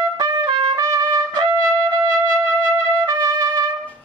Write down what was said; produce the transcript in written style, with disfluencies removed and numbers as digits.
(no speech)